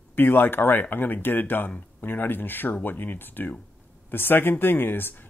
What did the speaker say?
Be like, all right, I'm going to get it done when you're not even sure what you need to do. The second thing is,